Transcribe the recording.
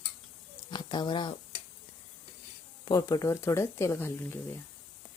हातावर पोळपाटवर थोडं तेल घालून घेऊया.